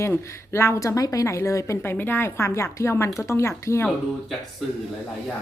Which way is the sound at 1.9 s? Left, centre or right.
Left.